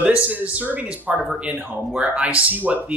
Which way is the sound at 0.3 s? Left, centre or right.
Centre.